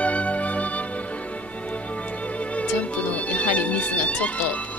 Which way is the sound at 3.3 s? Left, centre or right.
Left.